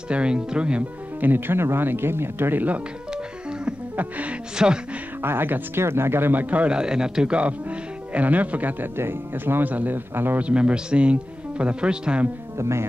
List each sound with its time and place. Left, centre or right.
0.1 s speech: centre
1.2 s speech: right
3.9 s speech: right
4.6 s speech: centre
5.2 s speech: right
6.4 s speech: right
10.4 s speech: right
12.5 s speech: right